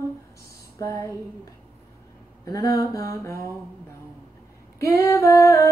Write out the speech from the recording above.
us, baby. No, no, no, no, don't give up.